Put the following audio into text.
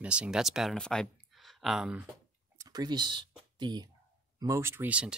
Missing. That's bad enough. The most recent